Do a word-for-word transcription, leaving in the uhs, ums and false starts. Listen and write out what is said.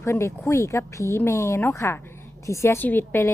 เพิ่นได้คุยกับผีแม่เนาะค่ะ ที่เสียชีวิตไป